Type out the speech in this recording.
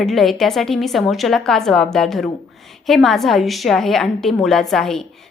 घडलंय त्यासाठी मी समोरच्याला का जबाबदार धरू? हे माझं आयुष्य आहे आणि ते मोलाचं आहे.